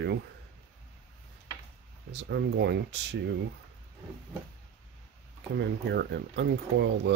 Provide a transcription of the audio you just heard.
Is I'm going to come in here and uncoil